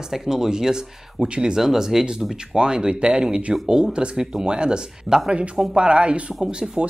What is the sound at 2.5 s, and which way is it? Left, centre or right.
Speech, right.